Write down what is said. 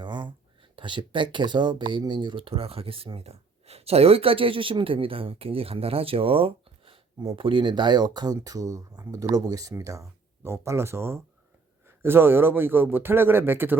다시 back해서 메인 메뉴로 돌아가겠습니다. 자, 여기까지 해주시면 됩니다. 굉장히 간단하죠. 뭐 본인의 나의 account 한번 눌러보겠습니다. 너무 빨라서. 그래서 여러분 이거 뭐 텔레그램 몇 개 들어.